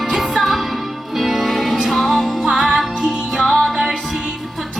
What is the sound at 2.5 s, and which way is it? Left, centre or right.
Music, centre.